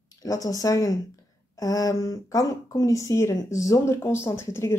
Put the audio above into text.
Laten we zeggen, kan communiceren zonder constant getriggerd.